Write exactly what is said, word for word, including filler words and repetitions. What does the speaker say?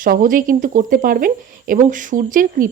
সহজেই কিন্তু করতে পারবেন এবং সূর্যের কৃপা।